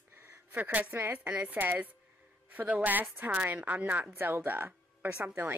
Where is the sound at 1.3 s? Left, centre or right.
Right.